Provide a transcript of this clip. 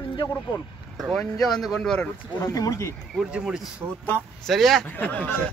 இங்கே கொடுக்கணும், கொஞ்சம் வந்து கொண்டு வரணும். முடிச்சு முடிச்சு சுத்தம். சரியா?